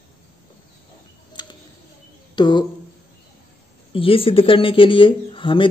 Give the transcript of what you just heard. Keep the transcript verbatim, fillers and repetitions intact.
तो ये सिद्ध करने के लिए हमें।